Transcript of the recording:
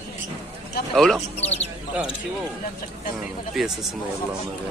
او لا؟ لا ماشي هو. بياسه سنة اللهم بارك.